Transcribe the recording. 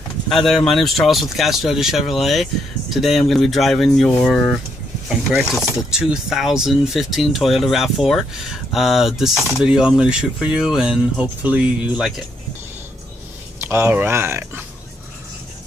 Hi there, my name is Charles with Castriotta Chevrolet. Today I'm going to be driving your, if I'm correct, it's the 2015 Toyota RAV4. This is the video I'm going to shoot for you, and hopefully you like it. All right.